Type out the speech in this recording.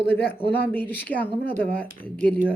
olan bir ilişki anlamına da geliyor.